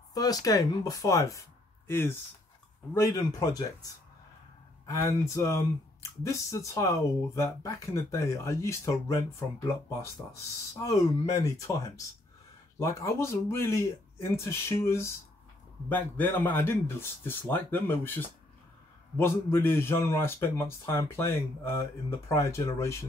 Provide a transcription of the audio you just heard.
First game, number 5, is Raiden Project. And this is a title that back in the day I used to rent from Blockbuster so many times. Like, I wasn't really into shooters back then. I mean, I didn't dislike them. It was just wasn't really a genre I spent much time playing in the prior generation.